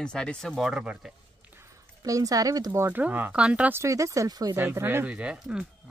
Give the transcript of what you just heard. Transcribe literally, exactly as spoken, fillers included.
Saris border ಬರುತ್ತೆ. Plain sari with border, contrast ಇದೆ, self ಇದೆ. ಸೆಲ್ಫ್ ಎರಡು ಇದೆ.